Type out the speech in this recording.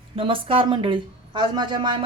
नमस्कार मंडळी, आज माझ्या माय.